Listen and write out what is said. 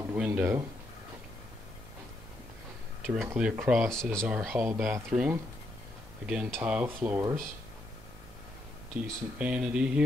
Window. Directly across is our hall bathroom. Again, tile floors. Decent vanity here.